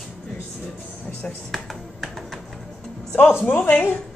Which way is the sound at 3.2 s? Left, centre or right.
Left.